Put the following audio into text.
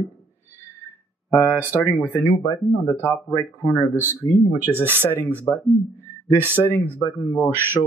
Starting with a new button on the top right corner of the screen, which is a settings button. This settings button will show